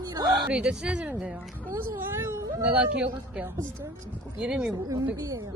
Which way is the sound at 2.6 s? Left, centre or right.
Centre.